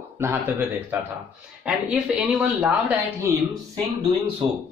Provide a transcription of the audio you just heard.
नहाते हुए देखता था। And if anyone laughed at him Singh doing so.